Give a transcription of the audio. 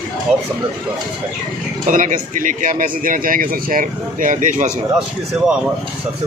और समृद्ध महसूस करेंगे। 15 अगस्त के लिए क्या मैसेज देना चाहेंगे सर शहर देशवासियों? राष्ट्र की सेवा हमारा सबसे।